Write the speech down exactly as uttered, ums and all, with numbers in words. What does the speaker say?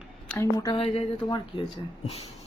আমি মোটা হয়ে যাই যে তোমার কি হয়েছে?